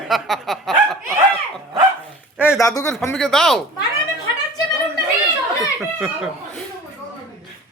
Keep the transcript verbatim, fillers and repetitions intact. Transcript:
এই দাদুকে ঠাম্মিকে দাও। মানে আমি ফাটাচ্ছি বেলুনটা।